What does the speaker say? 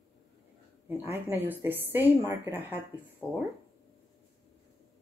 And I'm gonna use the same marker I had before.